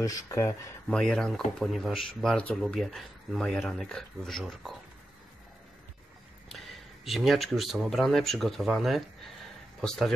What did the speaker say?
Łyżkę majeranku, ponieważ bardzo lubię majeranek w żurku. Ziemniaczki już są obrane, przygotowane, postawione.